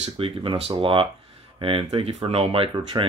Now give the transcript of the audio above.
Basically giving us a lot. And thank you for No Microtrain.